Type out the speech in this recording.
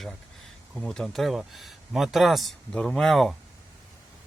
Кому там треба. Матрас Дормео.